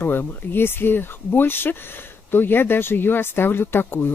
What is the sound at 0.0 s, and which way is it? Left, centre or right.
Speech, left.